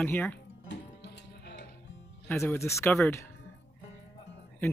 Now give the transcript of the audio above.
Here, as it was discovered in